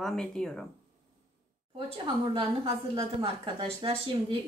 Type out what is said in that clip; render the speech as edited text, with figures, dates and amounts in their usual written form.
Devam ediyorum. Poğaça hamurlarını hazırladım arkadaşlar. Şimdi